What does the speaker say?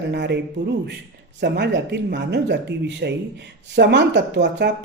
करणारे पुरुष समाजातील मानवजातीविषयी समान तत्वाचा.